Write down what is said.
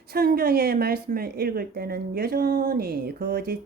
성경의 말씀을 읽을 때는 여전히 거짓.